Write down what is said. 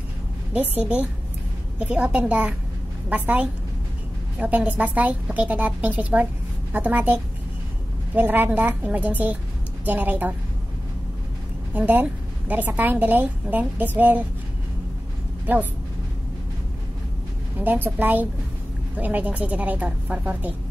This CB, if you open the bus tie, you open this bus tie located at main switchboard, automatic will run the emergency generator. And then there is a time delay, and then this will close. And then supply to emergency generator 440.